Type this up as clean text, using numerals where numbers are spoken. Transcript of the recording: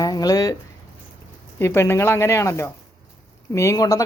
നിങ്ങൾ ഈ പെണ്ണുങ്ങൾ അങ്ങനെയാണല്ലോ, മീൻ കൊണ്ടുവന്ന.